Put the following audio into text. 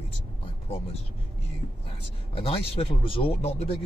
I promise you that. A nice little resort, not the biggest.